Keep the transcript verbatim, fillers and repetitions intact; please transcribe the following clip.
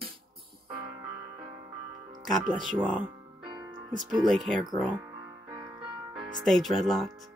God bless you all. It's Bootleg Hair Girl. Stay dreadlocked.